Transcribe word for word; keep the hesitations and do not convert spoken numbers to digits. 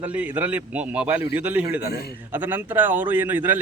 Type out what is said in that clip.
ಇದರಲ್ಲಿ ಮೊಬೈಲ್ ವಿಡಿಯೋದಲ್ಲಿ ಹೇಳಿದ್ದಾರೆ. ಅದರ ನಂತರ ಅವರು ಏನು ಇದರಲ್ಲಿ.